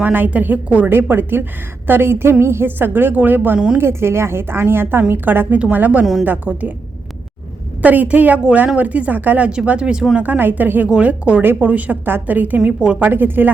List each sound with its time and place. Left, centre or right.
0.0 s a woman's voice: right
0.9 s a woman's voice: right
3.8 s a woman's voice: right
7.8 s a woman's voice: right
9.6 s speech: centre
10.2 s a woman's voice: right